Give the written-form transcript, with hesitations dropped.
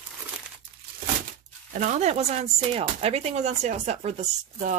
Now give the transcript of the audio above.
And all that was on sale. Everything was on sale except for the